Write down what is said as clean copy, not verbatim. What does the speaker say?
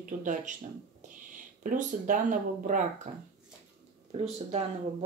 Удачным. Плюсы данного брака. Плюсы данного